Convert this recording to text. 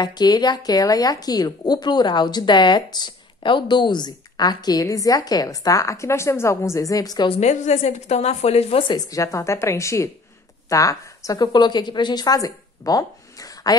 Aquele, aquela e aquilo. O plural de that é o those, aqueles e aquelas, tá? Aqui nós temos alguns exemplos, que é os mesmos exemplos que estão na folha de vocês, que já estão até preenchidos, tá? Só que eu coloquei aqui pra gente fazer, tá bom? Aí